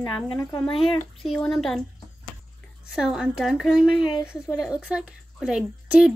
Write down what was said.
Now I'm going to curl my hair. See you when I'm done. So I'm done curling my hair. This is what it looks like. But I did